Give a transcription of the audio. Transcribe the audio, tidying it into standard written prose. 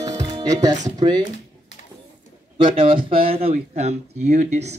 Let us pray. God our Father, we come to you this